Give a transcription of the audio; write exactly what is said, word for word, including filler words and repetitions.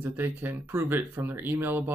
That they can prove it from their email above.